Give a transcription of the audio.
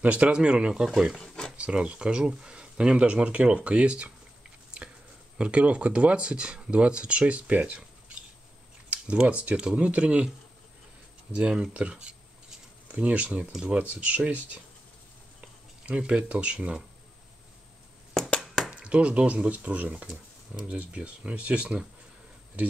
Значит, размер у него какой? Сразу скажу. На нем даже маркировка есть. Маркировка 20, 26, 5. 20 это внутренний диаметр. Внешний это 26. Ну и 5 толщина. Тоже должен быть с пружинкой. Вот здесь без. Ну, естественно,